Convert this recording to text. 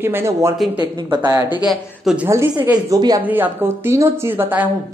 मैंने working technique बताया, ठीक है। तो जल्दी से गाइस जो भी अभी आपको तीनों चीज बताया हूं।